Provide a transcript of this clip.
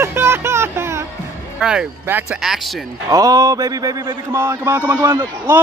All right, back to action. Oh, baby, baby, baby, come on, come on, come on, come on.